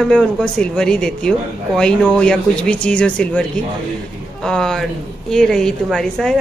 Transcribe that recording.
मैं उनको सिल्वर ही देती हूँ, कॉइन हो या कुछ भी चीज़ हो सिल्वर की। और ये रही तुम्हारी सायरा।